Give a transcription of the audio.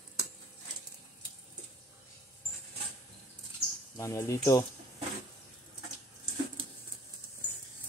Manuelito.